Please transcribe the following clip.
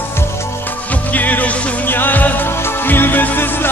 No quiero soñar mil veces.